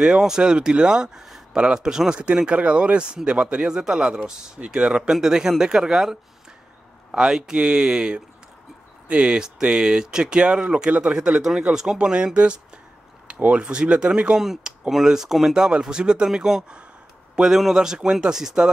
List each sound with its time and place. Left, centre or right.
0.0 s speech: centre
12.0 s speech: right
13.4 s speech: right
14.4 s speech: centre